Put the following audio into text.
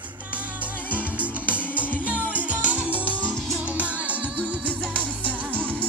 You know it's gonna move your mind. The groove is out of sight.